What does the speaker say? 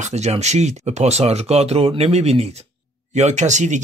جمشید به پاسارگاد رو نمی‌بینید. یا کسی دیگه.